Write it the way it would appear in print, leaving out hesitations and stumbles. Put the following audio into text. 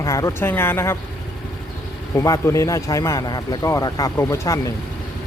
หารถใช้งานนะครับ ผมว่าตัวนี้น่าใช้มากนะครับ แล้วก็ราคาโปรโมชั่นนี่